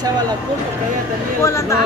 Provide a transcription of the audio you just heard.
Echaba la culpa que había tenido.